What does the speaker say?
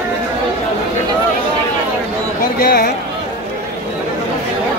गया है।